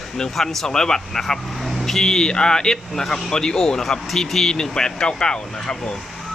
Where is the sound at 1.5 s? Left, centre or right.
Centre; by 3.8 s left.